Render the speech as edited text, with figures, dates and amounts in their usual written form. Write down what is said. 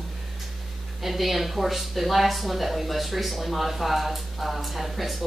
And then, of course, the last one that we most recently modified had a principal